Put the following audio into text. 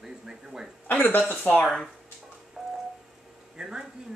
Please make your way. I'm going to bet the farm. In